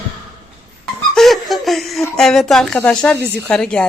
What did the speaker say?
Evet arkadaşlar, biz yukarı geldik.